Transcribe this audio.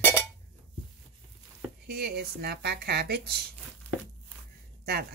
Here is Napa cabbage that